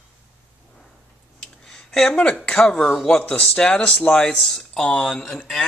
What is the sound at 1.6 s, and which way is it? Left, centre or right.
Speech, centre.